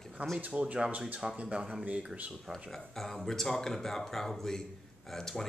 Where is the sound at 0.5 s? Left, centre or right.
Right.